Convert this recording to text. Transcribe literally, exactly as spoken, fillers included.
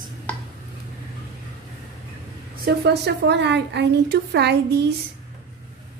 So first of all, I, I need to fry these.